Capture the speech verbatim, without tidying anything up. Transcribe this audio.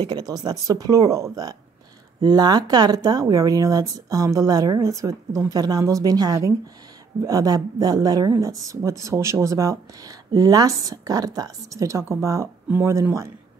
Secretos, that's the plural of that. La carta, we already know that's um, the letter. That's what Don Fernando's been having, uh, that, that letter. That's what this whole show is about. Las cartas. So they talk about more than one.